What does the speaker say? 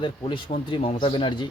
Police Mantri Mamata Banerjee.